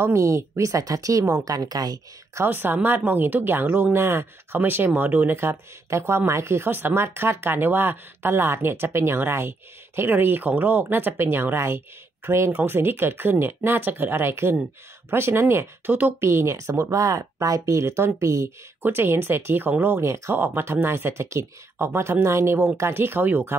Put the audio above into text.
มีวิสัยทัศน์ที่มองการไกล เขาสามารถมองเห็นทุกอย่างล่วงหน้า เขาไม่ใช่หมอดูนะครับ แต่ความหมายคือเขาสามารถคาดการณ์ได้ว่าตลาดเนี่ยจะเป็นอย่างไร เทคโนโลยีของโลกน่าจะเป็นอย่างไร เทรนด์ของสิ่งที่เกิดขึ้นเนี่ยน่าจะเกิดอะไรขึ้น เพราะฉะนั้นเนี่ยทุกๆปีเนี่ยสมมติว่าปลายปีหรือต้นปี คุณจะเห็นเศรษฐีของโลกเนี่ยเขาออกมาทำนายเศรษฐกิจ ออกมาทำนายในวงการที่เขาอยู่ครับ